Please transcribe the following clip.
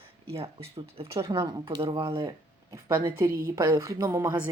Я ось тут вчора нам подарували в панетерії, в хлібному магазині.